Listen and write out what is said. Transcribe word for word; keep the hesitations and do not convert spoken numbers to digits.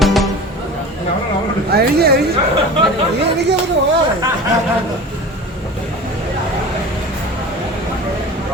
ആ, എനിക്ക് എനിക്ക് എനിക്ക്.